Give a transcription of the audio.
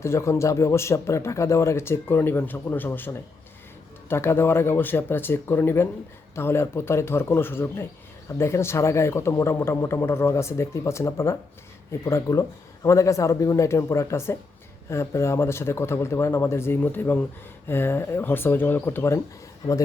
যখন যাবে অবশ্যই আপনারা টাকা দেওয়ার আগে চেক করে নেবেন, কোনো সমস্যা নেই। টাকা দেওয়ার আগে অবশ্যই আপনারা চেক করে নেবেন, তাহলে আর প্রতারিত হওয়ার কোনো সুযোগ নেই। আর দেখেন সারা গায়ে কত মোটা মোটা মোটা মোটা রগ আছে, দেখতেই পাচ্ছেন আপনারা এই প্রোডাক্টগুলো। আমাদের কাছে আরও বিভিন্ন আইটেম প্রোডাক্ট আছে, আপনারা আমাদের সাথে কথা বলতে পারেন, আমাদের যে ইমোতে এবং হোয়াটসঅ্যাপে যোগাযোগ করতে পারেন। আমাদের।